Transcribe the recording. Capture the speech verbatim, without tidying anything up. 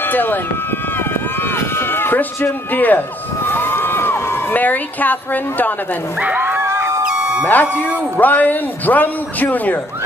Dillon. Christian Diaz. Mary Catherine Donovan. Matthew Ryan Drum Junior